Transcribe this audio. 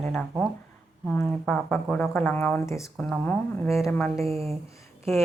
నాకు. పాపకు కూడా ఒక లంగావోణి తీసుకున్నాము. వేరే మళ్ళీ.